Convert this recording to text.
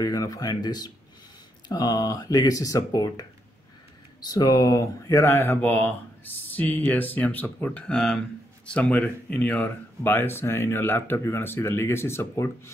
You're gonna find this legacy support. So here I have a CSEM support. Somewhere in your BIOS, in your laptop, you're gonna see the legacy support.